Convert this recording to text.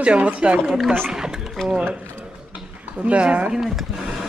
Вот так, вот так. Вот. Да.